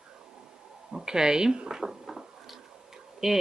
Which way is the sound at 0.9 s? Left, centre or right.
Right.